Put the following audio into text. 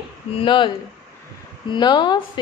नल, न।